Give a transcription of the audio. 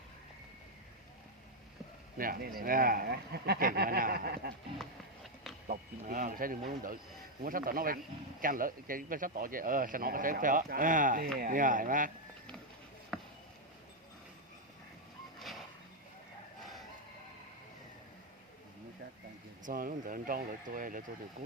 เนี่ย เก่งนะ Saib nws muab lub ntawd, muab sab tom no กัน lawm ces sab tod ces sab no koj saib pliag os. Txog lub ntawd nrau lawv tus, lawv tus kub.